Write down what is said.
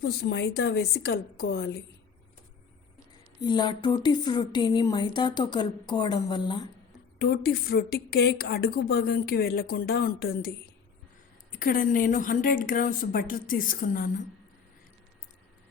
మైదా వేసి కలుపుకోవాలి. ఇలా టూటీ ఫ్రూటీని మైదాతో కలుపుకోవడం వల్ల tutti frutti cake అడుగు భాగంకి వెళ్లకుండా ఉంటుంది. ఇక్కడ నేను 100 గ్రామ్స్ బటర్ తీసుకున్నాను.